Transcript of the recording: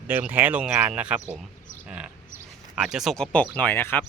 เดิมแท้โรงงานนะครับผม อาจจะสกปรกหน่อยนะครับ